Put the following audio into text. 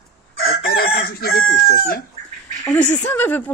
A teraz już ich nie wypuszczasz, nie? One się same wypuszczają.